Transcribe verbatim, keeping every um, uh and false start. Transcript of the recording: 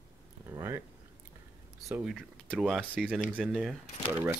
All right. So we threw our seasonings in there. Throw the rest.